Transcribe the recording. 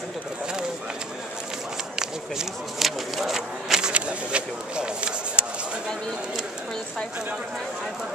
Siento preparado, muy feliz y muy motivado. Es la pelea que buscaba. Like, I've been looking for this fight for a long time. I feel